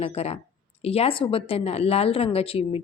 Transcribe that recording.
करा. यासोबत त्यांना लाल रंगाची.